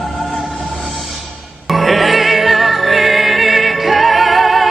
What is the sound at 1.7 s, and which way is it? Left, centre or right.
Music, centre.